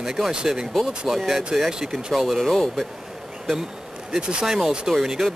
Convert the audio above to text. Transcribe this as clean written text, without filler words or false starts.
The guy's serving bullets like that to actually control it at all. But it's the same old story. When you've got a